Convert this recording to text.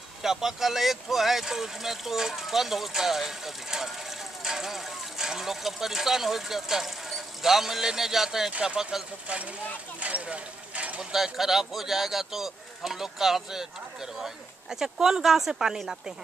चापाकल एक तो है तो उसमें तो बंद होता है कभी पानी। हाँ, हम लोग का परेशान हो जाता है। गांव में लेने जाते हैं, चापाकल से पानी नहीं दे रहा है, बोलता है खराब हो जाएगा तो हम लोग कहाँ से ठीक करवाएंगे। अच्छा, कौन गांव से पानी लाते हैं?